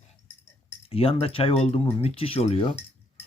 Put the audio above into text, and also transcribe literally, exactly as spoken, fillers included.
Yanında çay oldu mu müthiş oluyor.